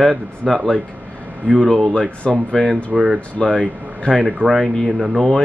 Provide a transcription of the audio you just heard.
It's not like, you know, like some fans where it's like kind of grindy and annoying.